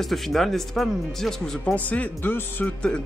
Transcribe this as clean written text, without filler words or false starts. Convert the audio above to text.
Test final, n'hésitez pas à me dire ce que vous pensez de ce